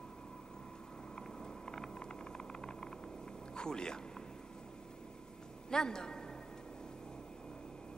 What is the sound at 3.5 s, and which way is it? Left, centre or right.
Speech, centre.